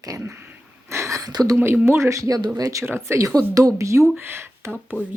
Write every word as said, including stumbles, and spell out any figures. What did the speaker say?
То думаю, може ж я до вечора це його доб'ю та повісю.